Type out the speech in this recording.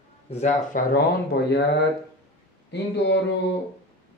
زعفران باید این دعا رو.